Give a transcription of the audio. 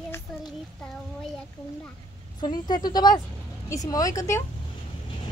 Yo solita voy a comprar. ¿Solita tú te vas? ¿Y si me voy contigo?